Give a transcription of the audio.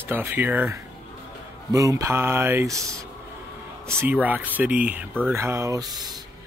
Stuff here. Moon Pies, Sea Rock City Birdhouse.